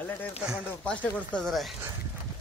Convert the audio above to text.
ಹಳೆ ಟೈರ್ ತಗೊಂಡು ಫಾಸ್ಟಾಗಿ ಓಡಿಸ್ತಾ ಇದಾರೆ.